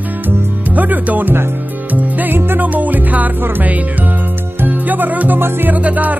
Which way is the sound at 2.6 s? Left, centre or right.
Right.